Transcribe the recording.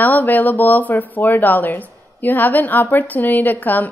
Now available for $4. You have an opportunity to come.